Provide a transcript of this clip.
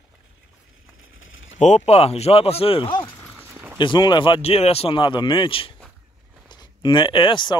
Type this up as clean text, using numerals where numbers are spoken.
Opa, jóia, parceiro. Eles vão levar direcionadamente, né, essa